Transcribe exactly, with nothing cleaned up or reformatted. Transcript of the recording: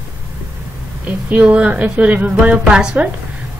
If you, uh, if you remember your password.